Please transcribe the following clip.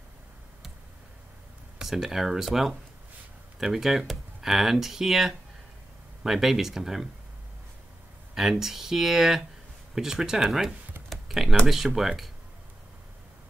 Send an error as well. There we go. And here, my baby's come home. And here, we just return, right? Okay, now this should work.